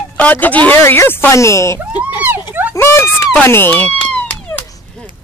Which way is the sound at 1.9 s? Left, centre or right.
Right.